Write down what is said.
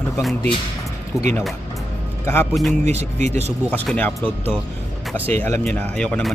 Ano bang date ko ginawa? Kahapon yung music video, so bukas ko na-upload to kasi alam nyo na, ayoko naman.